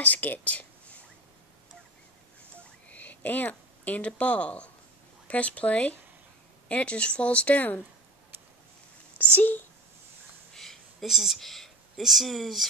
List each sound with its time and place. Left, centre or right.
0.0 s speech: left
2.9 s speech: left
9.2 s speech: left
10.5 s a sound: centre
11.1 s speech: centre
11.4 s speech: centre